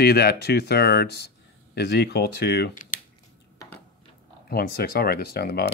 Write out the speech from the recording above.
See that 2/3 is equal to 1/6. I'll write this down the bottom.